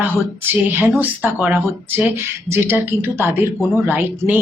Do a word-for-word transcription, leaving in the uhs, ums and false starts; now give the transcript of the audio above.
হচ্ছে, হেনস্থা করা হচ্ছে, যেটার কিন্তু তাদের কোনো রাইট নেই।